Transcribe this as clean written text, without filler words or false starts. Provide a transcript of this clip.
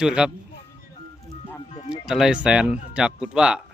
จุดครับ ตะไลแสนจากกุดว่า